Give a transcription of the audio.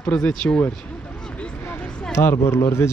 11 ori arborilor.